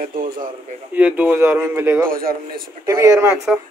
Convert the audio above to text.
2000 रुपये का। ये 2000 में मिलेगा। 2019। ये भी एयर मैक्स है।